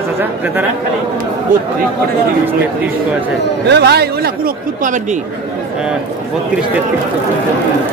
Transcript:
চাচা ক্রেতারা? 32 33 আছে। এ ভাই, ওইলা কোনো খুদ পাবেননি। 32 33।